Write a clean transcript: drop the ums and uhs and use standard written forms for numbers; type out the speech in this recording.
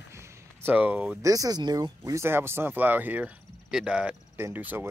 So this is new. We used to have a sunflower here. It died. Didn't do so well.